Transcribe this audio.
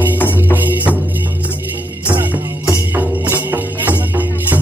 (no speech)